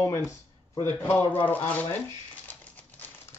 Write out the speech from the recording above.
Moments for the Colorado Avalanche.